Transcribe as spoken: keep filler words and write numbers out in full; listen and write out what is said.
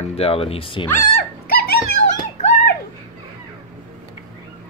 Dela ali em cima. Ah, cadê meu unicórnio?